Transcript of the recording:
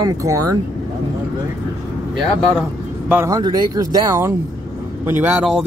Corn. About 100 acres. Yeah, about 100 acres down when you add all